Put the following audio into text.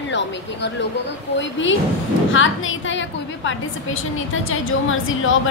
Law making, और लोगों का कोई भी हाथ नहीं था या कोई भी पार्टिसिपेशन नहीं था, चाहे जो मर्जी लॉ।